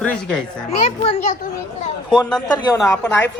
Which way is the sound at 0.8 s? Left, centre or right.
Left.